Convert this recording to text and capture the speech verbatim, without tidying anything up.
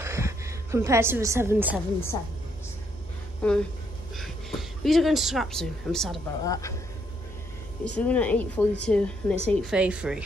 Compared to the seven seven sevens. Um, these are going to scrap soon. I'm sad about that. It's leaving at eight forty-two and it's eight thirty-three.